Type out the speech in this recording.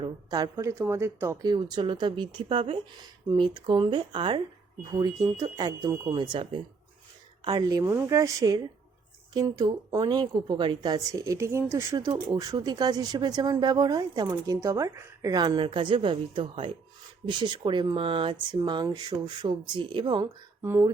তার ফলে তোমাদের ত্বকের উজ্জ্বলতা বৃদ্ধি পাবে, মেদ কমবে আর ভুঁড়ি কিন্তু একদম কমে যাবে। আর লেমন গ্রাসের কিন্তু অনেক উপকারিতা আছে। এটি কিন্তু শুধু ওষুধি গাছ হিসেবে যেমন ব্যবহার হয়, তেমন কিন্তু আবার রান্নার কাজে ব্যবহৃত হয়। বিশেষ করে মাছ, মাংস, সবজি এবং মুরগি।